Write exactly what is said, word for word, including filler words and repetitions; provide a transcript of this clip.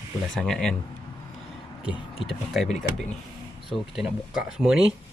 Apalah sangat kan. Okey, kita pakai balik karpet ni. So kita nak buka semua ni.